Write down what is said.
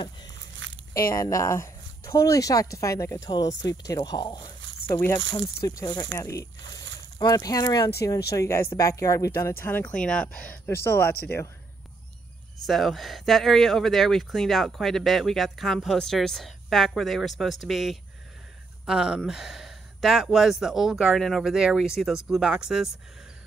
And totally shocked to find like a total sweet potato haul. So we have tons of sweet potatoes right now to eat. I want to pan around too and show you guys the backyard. We've done a ton of cleanup. There's still a lot to do. So that area over there, we've cleaned out quite a bit. We got the composters back where they were supposed to be. That was the old garden over there where you see those blue boxes.